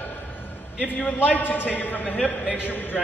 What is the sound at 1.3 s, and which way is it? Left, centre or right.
A man's voice, left.